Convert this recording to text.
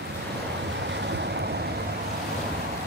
(no speech)